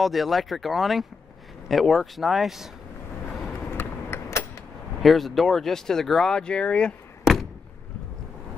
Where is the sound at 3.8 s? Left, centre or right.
Left.